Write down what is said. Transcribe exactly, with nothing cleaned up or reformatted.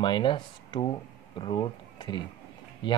Minus two root three.